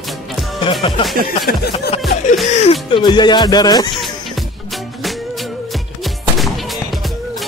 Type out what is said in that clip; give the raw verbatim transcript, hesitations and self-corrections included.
तो भैया यहाँ डर है।